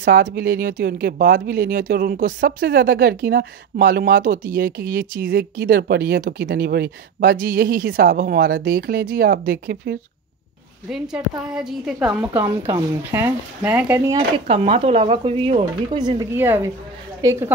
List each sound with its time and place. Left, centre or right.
0.0 s speech: right
10.9 s a woman's voice: centre